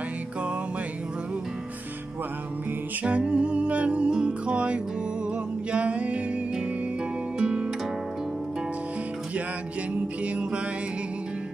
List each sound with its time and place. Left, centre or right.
3.0 s music: right
7.3 s music: centre
10.2 s music: right